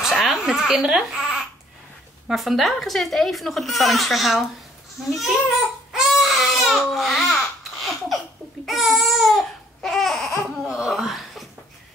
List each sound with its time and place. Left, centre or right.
0.2 s speech: centre
5.9 s baby cry: centre
10.2 s laughter: left
10.5 s laughter: centre
10.8 s gasp: centre